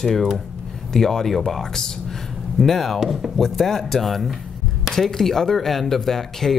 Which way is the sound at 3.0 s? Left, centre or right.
Centre.